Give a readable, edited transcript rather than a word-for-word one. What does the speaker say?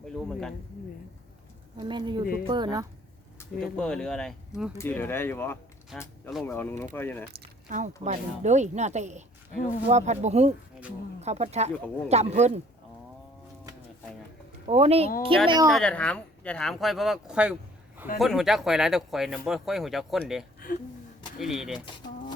ไม่รู้เหมือนกัน มันแม่นยูทูบเบอร์เนาะ ยูทูบเบอร์หรืออะไร ที่เดี๋ยวได้อยู่บ่ ฮะ จะลงไปเอาหนูน้องค่อยอยู่ไหน เอ้าบัดนี้เด้ยหน้าเตะว่าผัดบ่ฮู้ ไม่รู้ เขาพัดทะ อยู่กับวง จำเพิ่น อ๋อใครนะ โอ้นี่คิดไม่ออก เจ้าจะถามค่อยเพราะว่าค่อยคนหูจักข่อยหลายแต่ข่อยเนี่ยบ่ค่อยหูจักคนเด้อีหลีเด้